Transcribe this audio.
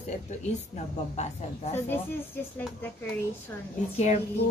Ito is nababasag. So this is just like decoration. Be careful.